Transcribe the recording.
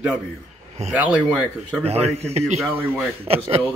Valley Wankers. Everybody can be a Valley Wanker. Just know.